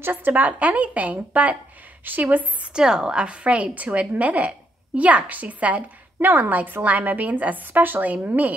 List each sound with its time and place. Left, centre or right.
0.0 s a woman's voice: right
2.7 s a woman's voice: centre
3.7 s a woman's voice: right
6.1 s a woman's voice: right